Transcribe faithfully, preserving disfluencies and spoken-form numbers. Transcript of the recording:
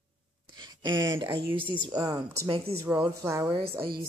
And I use these, um, to make these rolled flowers, I use